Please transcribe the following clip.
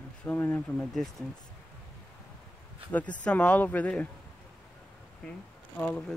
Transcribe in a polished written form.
I'm filming them from a distance. Look, there's some all over there. All over.